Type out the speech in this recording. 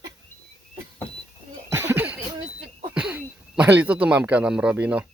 Miley, co tu mamka nam robi, no?